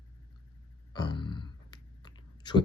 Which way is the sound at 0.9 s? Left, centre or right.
Centre.